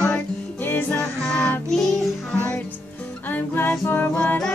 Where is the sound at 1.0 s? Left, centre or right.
Centre.